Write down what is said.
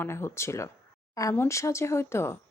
মনে হচ্ছিল। এমন সাজে হয়তো।